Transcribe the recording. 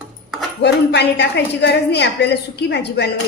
वरून पाणी टाकायची गरज नाही, आपल्याला सुकी भाजी बनवायची.